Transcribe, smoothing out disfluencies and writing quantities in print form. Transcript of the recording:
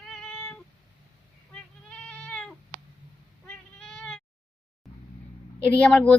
এদিকে আমার।